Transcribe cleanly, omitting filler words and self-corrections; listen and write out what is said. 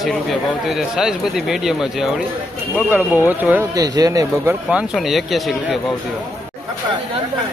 રૂપિયા ભાવ થયો છે. સાઈઝ બધી મીડિયમ જ છે આવડી. બગડ બહુ ઓછો છે કે છે નહીં બગડ. 581 રૂપિયા ભાવ થયો.